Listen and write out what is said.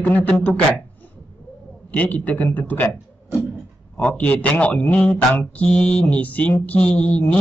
Kena tentukan. Okey, kita kena tentukan. Okey, tengok ni tangki, ni sinki, ni.